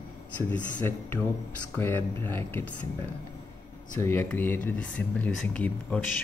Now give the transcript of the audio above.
So this is a top square bracket symbol. So we have created this symbol using keyboard.